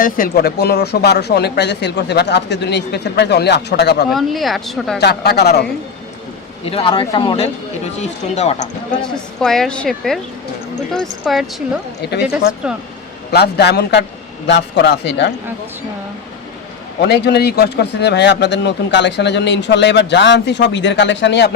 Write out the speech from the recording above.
Sell করে 1500, 1200, অনেক প্রাইসে সেল করছে, বাট আজকের জন্য special price only 800 টাকা পাবেন। অনলি 800 টাকা। চারটা কালার হবে। এটা আরো একটা মডেল, এটা হচ্ছে স্টোন দেওয়াটা। এটা হচ্ছে স্কয়ার শেপের, ওটাও স্কয়ার ছিল। এটা এটা square। Stone. Plus diamond cut glass করা আছে এটা। অনেকজনের রিকোয়েস্ট করছে যে ভাই, আপনাদের নতুন কালেকশনের জন্য। ইনশাল্লাহ এবার যা আনছি সব ঈদের কালেকশনই।